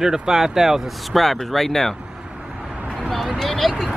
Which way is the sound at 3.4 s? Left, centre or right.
Centre.